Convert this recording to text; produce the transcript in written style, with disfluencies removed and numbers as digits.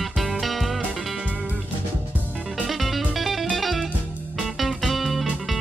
(no speech)